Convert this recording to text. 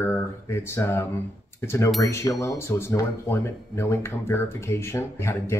It's a no ratio loan, so it's no employment, no income verification. We had a